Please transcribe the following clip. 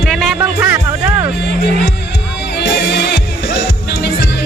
แม่แม่เบิ่งภาพเอาเด้อ